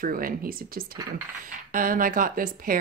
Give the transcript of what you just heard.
Threw in. He said, just take them. And I got this pair.